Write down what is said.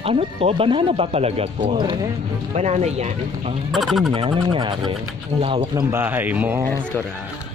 Ano to? Banana ba talaga to? Correct. Banana yan. Ah, ba't ganyan nangyari? Ang lawak ng bahay mo. Yes, correct.